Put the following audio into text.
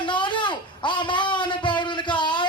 నాడు ఆ మహానుభావుడికి.